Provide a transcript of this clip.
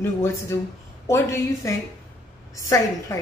Knew what to do? Or do you think Satan played?